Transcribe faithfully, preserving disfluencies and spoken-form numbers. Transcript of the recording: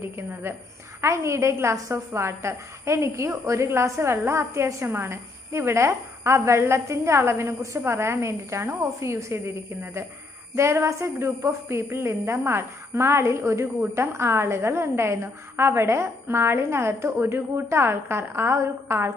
ഇരിക്കുന്നത്. I need a glass of water. എനിക്ക് ഒരു ഗ്ലാസ് വെള്ളം അത്യാവശ്യമാണ്. ഇവിടെ ആ വെള്ളത്തിന്റെ അളവിനെ കുറിച്ച് പറയാൻ വേണ്ടിയിട്ടാണ് ഓഫ് യൂസ് ചെയ്തിരിക്കുന്നത്. There was a group of people in the mall. മാളിൽ ഒരു കൂട്ടം ആളുകൾ ഉണ്ടായിരുന്നു. അവിടെ മാളിനകത്ത് ഒരു കൂട്ടം ആൾക്കാർ, ആ ഒരു ആൾ.